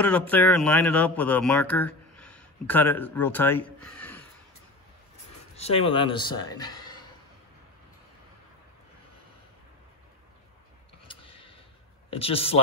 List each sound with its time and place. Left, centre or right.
0.3 s speech: centre
5.6 s a man's voice: centre
11.1 s a sound: centre
12.1 s a man's voice: centre